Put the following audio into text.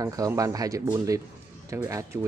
ខាងក្រោមបានប្រហែលជា4លីត្រអញ្ចឹងវាអាចជួយ។